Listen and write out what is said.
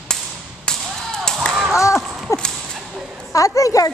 Oh, I think our